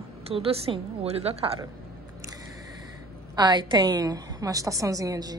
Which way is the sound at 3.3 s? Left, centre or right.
Centre.